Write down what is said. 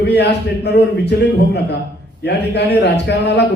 तुम्ही या स्टेटमेंटवर विचलित होऊ नका. या ठिकाणी राजकारणाला.